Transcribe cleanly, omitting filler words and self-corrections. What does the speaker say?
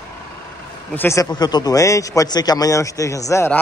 Não sei se é porque eu tô doente, pode ser que amanhã eu esteja zerado.